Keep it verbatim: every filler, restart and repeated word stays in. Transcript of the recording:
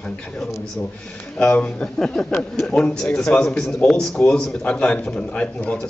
Keine Ahnung wieso. Ähm, und das war so ein bisschen oldschool, so mit Anleihen von den alten Haunted.